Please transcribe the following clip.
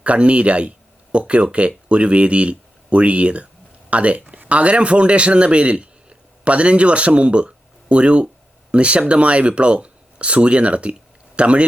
കണ്ണീരായി ഒക്കെ ഒരു വേദിയിൽ ഒഴുകിയത്. അതെ, അഗരം ഫൗണ്ടേഷൻ എന്ന പേരിൽ 15 വർഷം മുമ്പ് ഒരു നിശബ്ദമായ വിപ്ലവം സൂര്യ നടത്തി. തമിഴിൽ.